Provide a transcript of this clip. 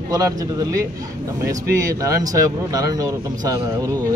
ಕೋಲಾರ ಜಿಲ್ಲೆಯಲ್ಲಿ ನಮ್ಮ SP Narayan ಸಾಹೇಬರು, ನಾರಾಯಣ್ ಅವರು ನಮ್ಮ ಸರ್ ಅವರು.